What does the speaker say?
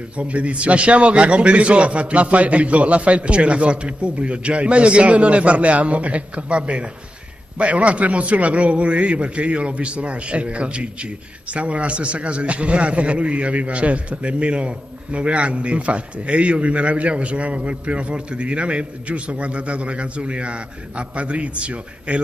Competizione. la Lasciamo che il pubblico competizione l'ha fatto il pubblico, ecco, la fa il pubblico. Cioè, l'ha fatto il pubblico già in passato, Meglio che noi non ne parliamo, ecco. Va bene. Beh, un'altra emozione la provo pure io, perché io l'ho visto nascere a Gigi. Stavo nella stessa casa discografica, lui aveva nemmeno 9 anni. Infatti. E io mi meravigliavo che suonava quel pianoforte divinamente, giusto quando ha dato le canzoni a Patrizio e